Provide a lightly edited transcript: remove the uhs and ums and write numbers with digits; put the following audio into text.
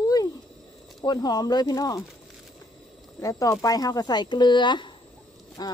ย โคตรหอมเลยพี่น้อง และต่อไปเฮาก็ใส่เกลือ